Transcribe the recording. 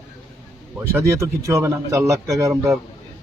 পয়সা দিয়ে তো কিছু হবে না। 4 লাখ টাকার আমরা।